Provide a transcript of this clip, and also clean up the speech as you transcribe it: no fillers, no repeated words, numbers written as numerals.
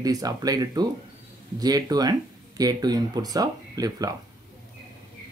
It is applied to J2 and K2 inputs of flip-flop.